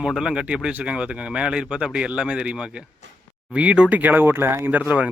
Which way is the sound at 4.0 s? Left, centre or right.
Right.